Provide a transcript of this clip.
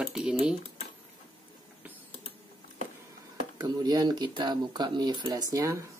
Seperti ini. Kemudian kita buka Mi Flash-nya.